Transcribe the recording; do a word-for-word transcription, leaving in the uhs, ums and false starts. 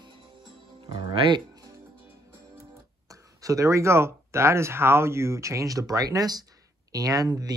All right. So there we go. That is how you change the brightness and the